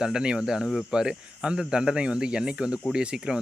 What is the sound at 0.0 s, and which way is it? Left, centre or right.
Speech, centre.